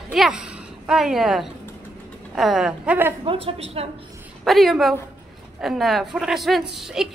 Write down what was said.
Ja, wij hebben even boodschapjes gedaan bij de Jumbo. En voor de rest wens ik